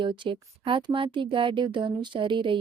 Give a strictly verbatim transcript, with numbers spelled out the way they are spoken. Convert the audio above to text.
છે. હાથમાંથી ગાંડીવ ધનુષ સરી રહ્યું.